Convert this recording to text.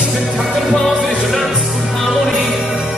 Sind Takt und Pause, Dissonanz und Harmonie.